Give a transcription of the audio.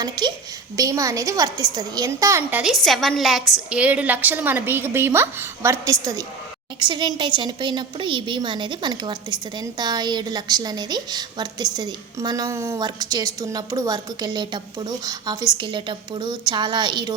మనకి బీమా అనేది వర్తిస్తుంది. ఎంత అంటే అది 7 lakhs, 7 లక్షలు మన బీమా వర్తిస్తుంది. యాక్సిడెంట్ అయి చనిపోయినప్పుడు ఈ బీమా అనేది మనకి వర్తిస్తుంది. ఎంత? 7 లక్షలు అనేది వర్తిస్తుంది. మనం వర్క్ చేస్తున్నప్పుడు, వర్క్కి వెళ్ళేటప్పుడు, ఆఫీస్కి వెళ్ళేటప్పుడు చాలా ఈ.